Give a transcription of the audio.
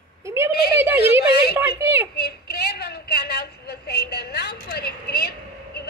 E mesmo no meio das rimas, eu tô aqui. Se inscreva no canal se você ainda não for inscrito. E